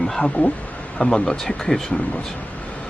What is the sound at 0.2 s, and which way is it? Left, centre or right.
Speech, left.